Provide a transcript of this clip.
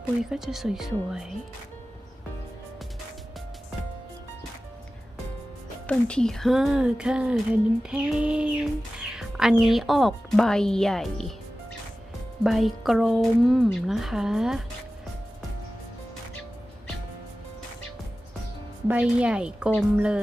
ปุยก็จะสวยๆ ต้นที่5ค่ะแทนแทน อันนี้ออกใบใหญ่ ใบกลมนะคะ ใบใหญ่กลมเล